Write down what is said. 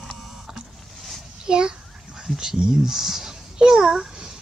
Yeah. You want cheese? Yeah.